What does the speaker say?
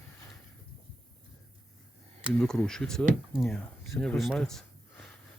Він викручується, так? Ні, це Ні, просто виймається.